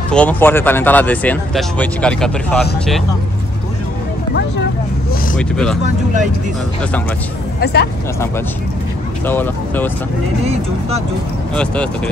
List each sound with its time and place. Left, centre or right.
0.1 s speech: centre
5.4 s speech: centre
7.6 s speech: left
9.2 s speech: centre
11.5 s speech: centre